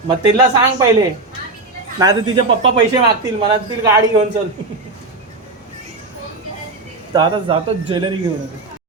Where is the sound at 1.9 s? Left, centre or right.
Centre.